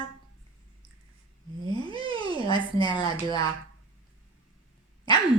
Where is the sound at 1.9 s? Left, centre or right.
Centre.